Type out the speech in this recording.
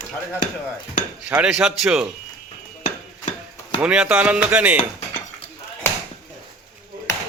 750 ভাই। 750। মনে এত আনন্দ কেন?